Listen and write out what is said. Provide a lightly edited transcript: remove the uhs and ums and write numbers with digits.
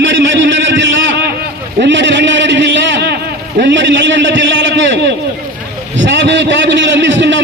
ఉమ్మడి మహబూబ్ నగర్ జిల్లా, ఉమ్మడి రంగారెడ్డి జిల్లా, ఉమ్మడి నల్గొండ జిల్లాలకు సాగు తాగునీరు అందిస్తున్న.